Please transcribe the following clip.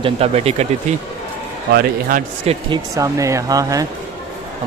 जनता बैठी करती थी। और यहाँ इसके ठीक सामने यहाँ है।